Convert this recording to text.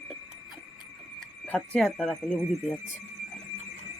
খাচ্ছে আর তারাকে লেবু দিতে যাচ্ছে।